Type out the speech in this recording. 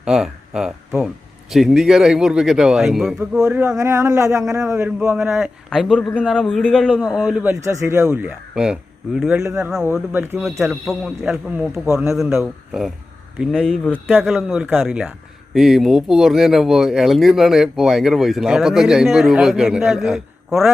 ആ ആ ഇപ്പം പക്ഷെ ഹിന്ദിക്കാർ 50 റുപ്യക്കാ വാങ്ങുന്നത്. 50 റുപ്യക്ക് ഒരു അങ്ങനെയാണല്ലോ അത്. അങ്ങനെ വരുമ്പോൾ അങ്ങനെ 50 റുപ്യക്ക് എന്ന് പറഞ്ഞാൽ വീടുകളിലൊന്നും ഓല് വലിച്ചാൽ ശരിയാവില്ല. വീടുകളിൽ എന്ന് പറഞ്ഞാൽ ഓല് വലിക്കുമ്പോൾ ചിലപ്പം മൂപ്പ് കുറഞ്ഞതുണ്ടാവും. പിന്നെ ഈ വൃത്തിയാക്കലൊന്നും ഓൽക്ക് അറിയില്ല. ഈ മൂപ്പ് കുറഞ്ഞ ഇപ്പോൾ ഇളനീരിനാണ് ഇപ്പോൾ ഭയങ്കര പൈസ, 45-50 രൂപ ഒക്കെയാണ്. അത് കുറേ.